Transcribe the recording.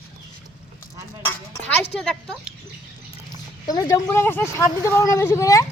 সাইজটা দেখতো, তোমরা জাম্বুরা গাছটা সার দিতে পারো না বেশি করে।